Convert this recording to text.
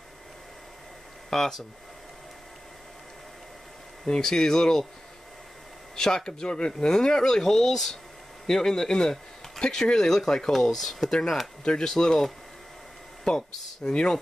Awesome. And you can see these little shock absorbent, and they're not really holes. You know, in the picture here they look like holes, but they're not. They're just little bumps, and you don't